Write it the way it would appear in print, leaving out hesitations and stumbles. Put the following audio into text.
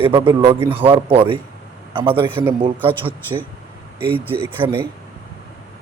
এভাবে log in হওয়ার পরে আমাদের এখানে মূল কাজ হচ্ছে এই যে এখানে।